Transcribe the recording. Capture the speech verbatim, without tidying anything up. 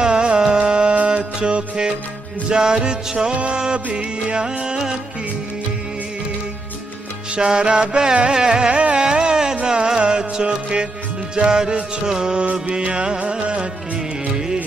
চোখে যার ছবি আঁকি, সারা বেলা চোখে যার ছবি আঁকি।